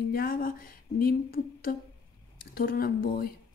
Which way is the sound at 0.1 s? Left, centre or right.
Left.